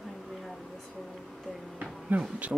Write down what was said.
We have this whole thing. No.